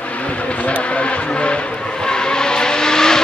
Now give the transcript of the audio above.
Jara Krajčího.